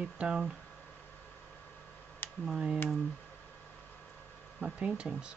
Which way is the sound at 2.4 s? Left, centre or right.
Centre.